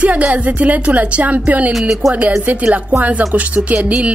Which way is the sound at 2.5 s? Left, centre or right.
Right.